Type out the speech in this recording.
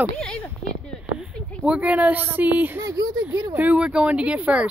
Me and Ava can't do it. We're going to see who we're going to get first.